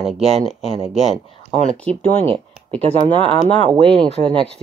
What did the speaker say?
And again and again. I want to keep doing it because I'm not waiting for the next